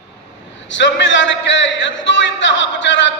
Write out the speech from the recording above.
ಸಂವಿಧಾನಕ್ಕೆ ಎಂದೂ ಇಂತಹ ಅಪಚಾರ.